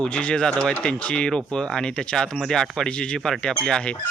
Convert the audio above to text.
फौजी जे जाधव आहेत त्यांची रोपं आणि त्याच्या आतमध्ये आटपाडीची जी पार्टी आपली आहे.